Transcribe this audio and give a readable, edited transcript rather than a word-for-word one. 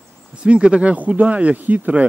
Свинка такая худая, хитрая.